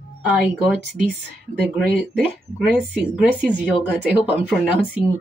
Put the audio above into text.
I got this, the Gracie's yogurt. I hope I'm pronouncing